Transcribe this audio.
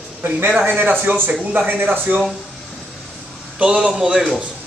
Primera generación, segunda generación, todos los modelos.